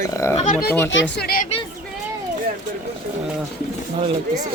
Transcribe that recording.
মোটামুটি ভালো লাগতেছে।